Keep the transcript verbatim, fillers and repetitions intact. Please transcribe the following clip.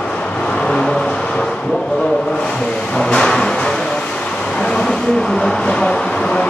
A lot below ground here. And I can see that.